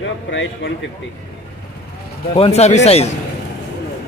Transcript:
Price 150. कौन सा भी साइज?